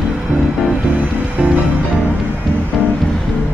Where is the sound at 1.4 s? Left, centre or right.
Centre.